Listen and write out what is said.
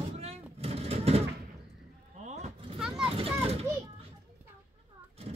بریم؟ ها؟